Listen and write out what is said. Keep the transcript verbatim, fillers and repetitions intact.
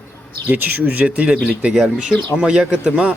Geçiş ücretiyle birlikte gelmişim ama yakıtıma.